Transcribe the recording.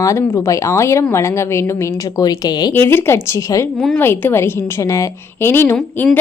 மாதம் ரூபாய் 1000 வழங்க வேண்டும் என்ற கோரிக்கையை எதிர்க்கட்சிகள் முன்வைத்து வருகின்றனர். எனினும் இந்த